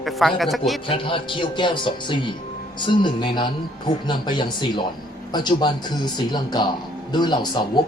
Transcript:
ไปฟังกันสักนิด ได้ปรากฏพระธาตุเขี้ยวแก้วสองซี่ ซึ่งหนึ่งในนั้นถูกนำไปยังซีลอน ปัจจุบันคือศรีลังกา โดยเหล่าสาวก